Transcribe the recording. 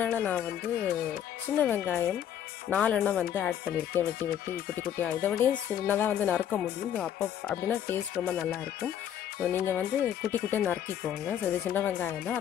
அதனால் நான் வந்து சின்ன வெங்காயம் 4 எண்ணெய் வந்து ஆட் பண்ணியிருக்கேன். வெட்டி வெட்டி குட்டி குட்டியாக. இதை விடையும் சின்னதாக வந்து நறுக்க முடியும். ஸோ அப்போ அப்படின்னா டேஸ்ட் ரொம்ப நல்லாயிருக்கும். ஸோ நீங்கள் வந்து குட்டி குட்டியாக நறுக்கிக்கோங்க. ஸோ இது சின்ன வெங்காயம் தான்.